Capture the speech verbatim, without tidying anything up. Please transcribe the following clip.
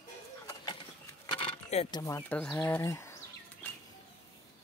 ये टमाटर है।